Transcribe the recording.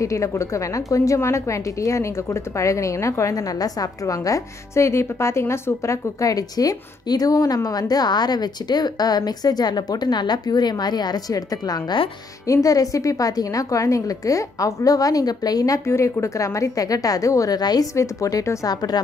குவான்டிட்டியில் கொடுக்க வேணாம், கொஞ்சமான குவான்டிட்டியாக நீங்கள் கொடுத்து பழகுனீங்கன்னா குழந்தை நல்லா சாப்பிட்ருவாங்க. ஸோ இது இப்போ பார்த்தீங்கன்னா சூப்பராக குக் ஆகிடுச்சு. இதுவும் நம்ம வந்து ஆற வச்சுட்டு மிக்சர் ஜாரில் போட்டு நல்லா பியூரே மாதிரி அரைச்சி எடுத்துக்கலாங்க. இந்த ரெசிபி பார்த்தீங்கன்னா குழந்தைங்களுக்கு அவ்வளோவா நீங்கள் ப்ளெயினாக பியூரே கொடுக்குற மாதிரி திகட்டாது. ஒரு rice with potato சாப்பிட்ற